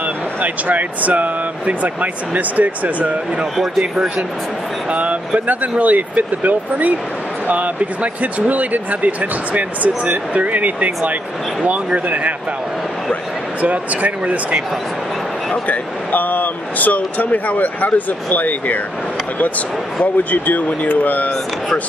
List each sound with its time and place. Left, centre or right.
0.4 s speech: right
4.9 s speech: right
13.6 s speech: right
15.6 s speech: left
20.2 s speech: left